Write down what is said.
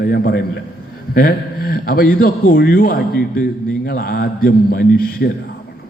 ഞാൻ പറയുന്നില്ല. അപ്പം ഇതൊക്കെ ഒഴിവാക്കിയിട്ട് നിങ്ങൾ ആദ്യം മനുഷ്യരാവണം.